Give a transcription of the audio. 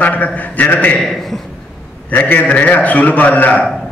ಕರ್ನಾಟಕ ಜನತೆ. ಯಾಕೆಂದ್ರೆ ಅದು ಸುಲಭ ಅಲ್ಲ.